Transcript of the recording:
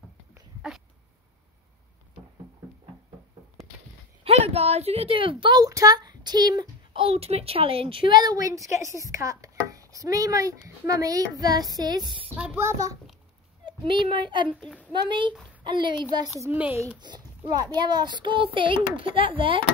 Okay. Hello guys, we're going to do a Volta Team Ultimate Challenge. Whoever wins gets this cup. It's me, my mummy versus my brother. Me, my mummy and Louis versus me. Right, we have our score thing. We'll put that there.